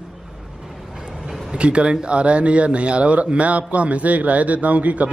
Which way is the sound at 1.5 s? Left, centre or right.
Right.